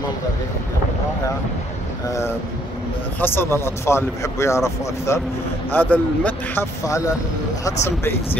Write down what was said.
منظر هيك رائع، خاصة للأطفال اللي بيحبوا يعرفوا أكثر. هذا المتحف على ال Hudson Bays.